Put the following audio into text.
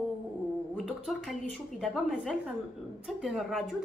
والدكتور قال لي شوفي دابا مازال تدير الراديو.